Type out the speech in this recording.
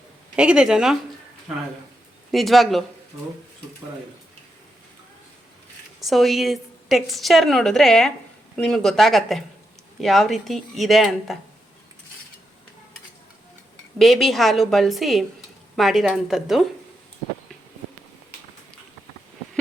ಹೇಗಿದೆ ಜಾನು? ಚೆನ್ನಾಗಿದೆ. ನಿಜವಾಗ್ಲೂ? ಓ, ಸೂಪರ್ ಆಗಿದೆ. ಸೊ ಈ ಟೆಕ್ಸ್ಚರ್ ನೋಡಿದ್ರೆ ನಿಮಗೆ ಗೊತ್ತಾಗತ್ತೆ ಯಾವ ರೀತಿ ಇದೆ ಅಂತ. ಬೇಬಿ ಹಾಲು ಬಳಸಿ ಮಾಡಿರೋ ಅಂಥದ್ದು.